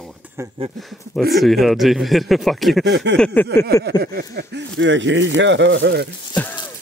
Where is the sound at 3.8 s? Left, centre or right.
Left.